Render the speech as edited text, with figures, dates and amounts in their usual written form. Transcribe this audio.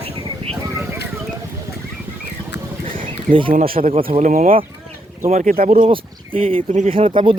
দেখি ওনার সাথে কথা বলে। মামা, তোমার কি তাঁবুর অবস্থা কি? তুমি কি এখানে তাঁবু?